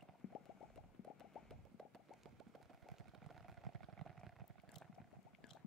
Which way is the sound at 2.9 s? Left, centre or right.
Right.